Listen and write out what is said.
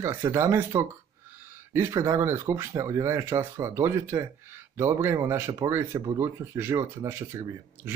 17. Ispred Narodne skupštine od 11 časova dođite da odbranimo naše porodice, budućnost i život naše Srbije.